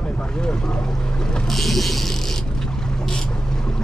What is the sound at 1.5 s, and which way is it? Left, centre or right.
Speech, centre.